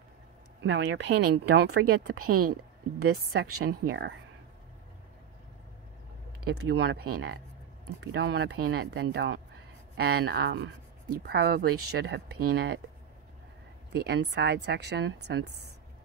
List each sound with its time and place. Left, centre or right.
0.6 s speech: right
3.4 s speech: right
3.8 s speech: right
6.4 s speech: right
13.9 s speech: right